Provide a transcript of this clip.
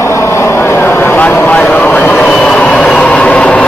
Bye.